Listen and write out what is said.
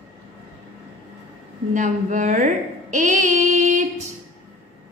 Number 8.